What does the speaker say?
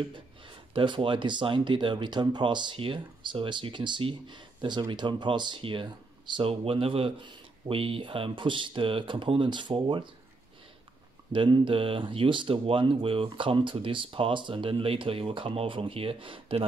Therefore, I designed it a return path here. So as you can see, there's a return path here. So whenever we push the components forward, then the used one will come to this path, and then later it will come out from here. Then